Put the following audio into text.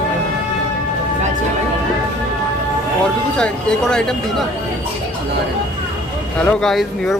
और भी कुछ एक और आइटम थी ना। Hello guys, new year.